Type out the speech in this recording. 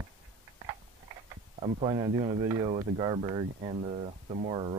I'm planning on doing a video with the Garberg and the Mora.